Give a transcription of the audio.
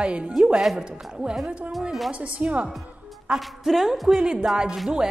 Ele. E o Everton, cara, o Everton é um negócio assim, ó, a tranquilidade do